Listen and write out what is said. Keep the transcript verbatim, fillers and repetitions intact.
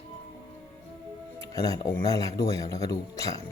ขนาดองค์น่ารักด้วยครับแล้วก็ดูฐาน